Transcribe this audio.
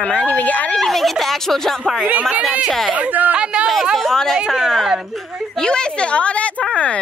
I didn't even get the actual jump part on my Snapchat. I know. You wasted all that time. You wasted all that time.